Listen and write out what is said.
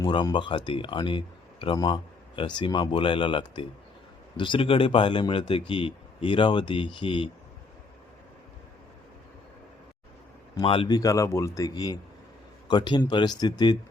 मुरांबा खाते आणि सीमा बोलायला लागते. दुसरीकडे पाहायला मिळते की इरावती ही मालविकाला बोलते की कठीण परिस्थितीत.